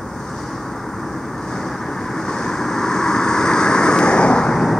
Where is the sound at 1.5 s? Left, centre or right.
Centre.